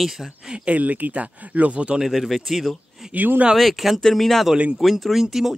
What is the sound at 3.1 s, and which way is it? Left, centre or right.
Speech, right.